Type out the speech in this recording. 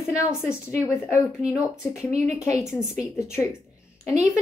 Everything else is to do with opening up to communicate and speak the truth. And even